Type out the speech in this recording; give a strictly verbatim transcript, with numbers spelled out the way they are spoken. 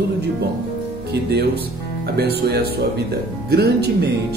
Tudo de bom. Que Deus abençoe a sua vida grandemente.